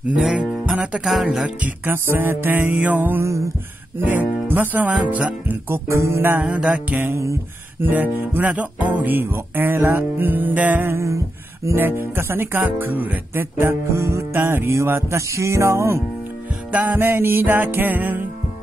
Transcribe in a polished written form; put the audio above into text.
ねえ、あなたから聞かせてよ。ねえ、噂は残酷なだけ。ねえ、裏通りを選んで。ねえ、傘に隠れてた二人、私のためにだけ。